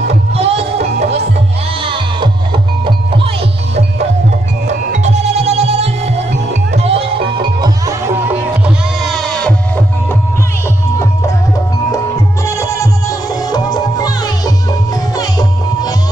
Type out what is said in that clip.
Oh, ya. Oi.